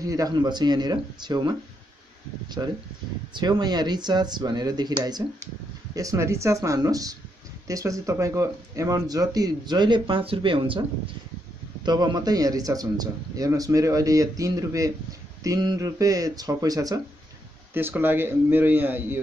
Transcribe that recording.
देखिराख्नु भएको छ यहाँनिर छेउमा, सरी छेउमा यहाँ रिचार्ज भनेर देखिरहेछ। यसमा रिचार्जमा हान्नुहोस्। त्यसपछि तपाईँको एमाउन्ट जति जहिले 5 रुपियाँ हुन्छ तब मात्रै यहाँ रिचार्ज हुन्छ। हेर्नुहोस्, मेरो अहिले यहाँ 3 रुपियाँ 6 पैसा छ। त्यसको लागि मेरो यहाँ यो।